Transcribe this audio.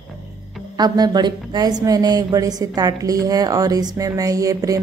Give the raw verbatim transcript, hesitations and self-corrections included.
अब मैं बड़ी गाइस मैंने एक बड़ी सी ताट ली है और इसमें मैं ये प्री।